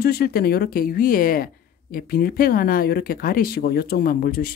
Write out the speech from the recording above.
주실 때는 이렇게 위에 비닐팩 하나 이렇게 가리시고 이쪽만 물 주시면.